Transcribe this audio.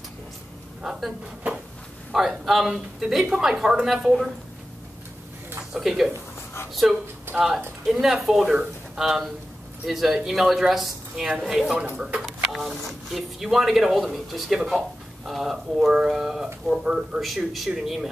Nothing? All right. Did they put my card in that folder? Okay, good. So in that folder is an email address and a phone number. If you want to get a hold of me, just give a call or shoot an email.